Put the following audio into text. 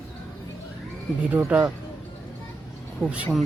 ভিডিওটা খুব সুন্দর।